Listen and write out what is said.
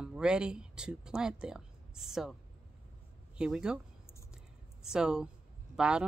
I'm ready to plant them. So here we go. So bottom.